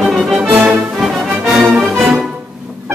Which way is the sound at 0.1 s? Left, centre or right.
Centre.